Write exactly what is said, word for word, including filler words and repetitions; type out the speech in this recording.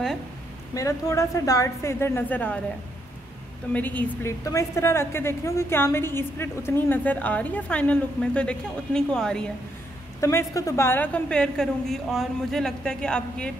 है, मेरा थोड़ा सा डार्ट से इधर नज़र आ रहा है तो मेरी ई स्प्लिट, तो मैं इस तरह रख के देख रही हूँ कि क्या मेरी ई स्प्लिट उतनी नज़र आ रही है फाइनल लुक में। तो देखें उतनी को आ रही है। तो मैं इसको दोबारा कंपेयर करूँगी और मुझे लगता है कि अब ये।